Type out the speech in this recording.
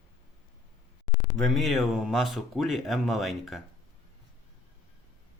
Вимірюємо масу кулі М маленька.